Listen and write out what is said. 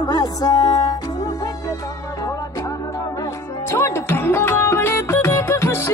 छोड़ पिंड बावले तू देख खुश।